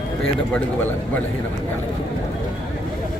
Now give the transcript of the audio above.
పేద బడుగు బలహీన వర్గాలకు.